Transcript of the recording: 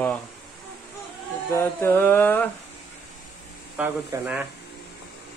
Toto. Pagod ka na?